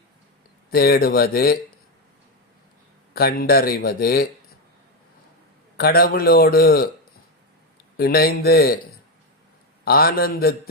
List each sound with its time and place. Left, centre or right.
0.7 s speech: left
3.2 s speech: left
5.7 s speech: left
7.9 s speech: left
9.8 s speech: left